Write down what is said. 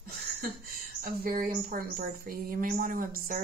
A very important bird for you. You may want to observe.